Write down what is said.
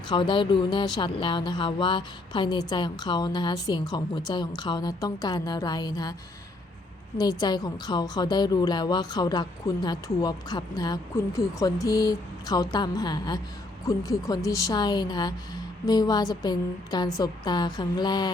เขาได้รู้แน่ชัดแล้วนะคะว่าภายในใจของเขานะคะเสียงของหัวใจของเขานะต้องการอะไรนะคะ ในใจของเขาเขาได้รู้แล้วว่าเขารักคุณนะ Two of Cups นะคุณคือคนที่เขาตามหา คุณคือคนที่ใช่นะคะไม่ว่าจะเป็นการสบตาครั้งแรก